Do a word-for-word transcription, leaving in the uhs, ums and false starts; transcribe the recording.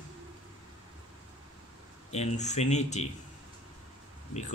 infinity.